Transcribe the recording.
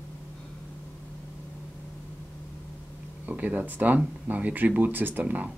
Okay, that's done. Now hit reboot system now.